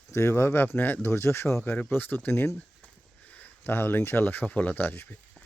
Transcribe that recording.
তো এভাবে আপনি ধৈর্য সহকারে প্রস্তুতি নিন, তাহলে ইনশাআল্লাহ সফলতা আসবে।